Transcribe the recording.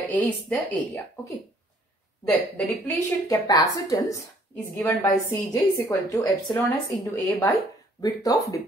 A is the area. Okay. Then the depletion capacitance is given by Cj is equal to epsilon S into A by width of